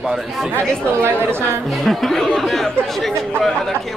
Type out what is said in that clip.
About it and see. Not this little light, let it shine. Man, I appreciate you, bro, and I can't.